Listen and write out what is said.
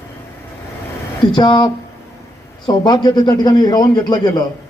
तिच्या सौभाग्य त्या ठिकाणी हिरावून घेतलं गेलं.